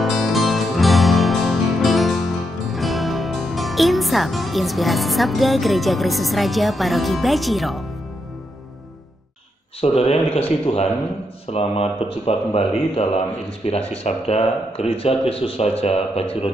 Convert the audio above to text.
Insab, Inspirasi Sabda Gereja Kristus Raja Paroki Baciro. Saudara yang dikasihi Tuhan, selamat berjumpa kembali dalam Inspirasi Sabda Gereja Kristus Raja Baciro.